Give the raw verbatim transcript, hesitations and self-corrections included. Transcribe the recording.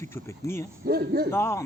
Bir köpek. Niye? Daha.